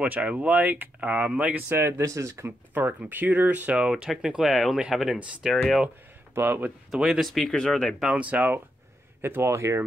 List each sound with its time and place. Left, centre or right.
0.0 s speech: right
1.7 s speech: right
2.7 s speech: right
3.7 s speech: centre
4.4 s speech: centre
5.5 s speech: centre
6.3 s speech: right
6.9 s speech: centre
7.2 s speech: centre
8.1 s speech: right
9.2 s speech: right
9.6 s speech: right